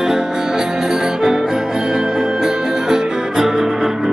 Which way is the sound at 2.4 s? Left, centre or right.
Centre.